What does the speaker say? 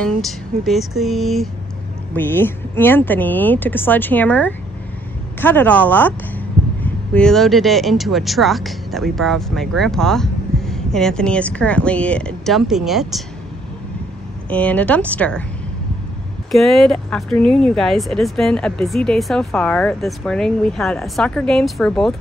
And Anthony took a sledgehammer, cut it all up. We loaded it into a truck that we borrowed from my grandpa, and Anthony is currently dumping it in a dumpster. Good afternoon, you guys. It has been a busy day so far. This morning we had soccer games for both